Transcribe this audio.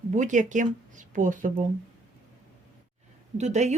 Будь-яким способом. Додаю.